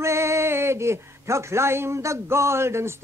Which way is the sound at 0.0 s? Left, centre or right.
Right.